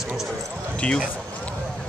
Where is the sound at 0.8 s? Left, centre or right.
Left.